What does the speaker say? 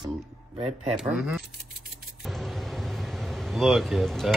Some red pepper. Look at that.